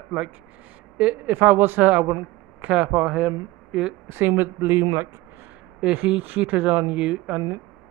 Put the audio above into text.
Like, if I was her, I wouldn't care for him. Same with Bloom, like, if he cheated on you and